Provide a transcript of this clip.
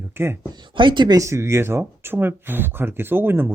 이렇게 화이트 베이스 위에서 총을 푹 이렇게 쏘고 있는.